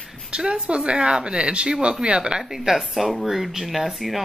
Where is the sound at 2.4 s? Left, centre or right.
Centre.